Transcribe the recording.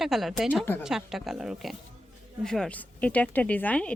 Colour, তাই না? চারটা কালার। ওকে ভিউয়ার্স, এটা একটা ডিজাইন।